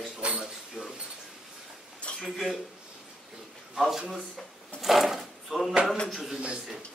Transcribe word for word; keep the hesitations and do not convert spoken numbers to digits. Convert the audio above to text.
Olmak istiyorum. Çünkü halkımız sorunlarının çözülmesi.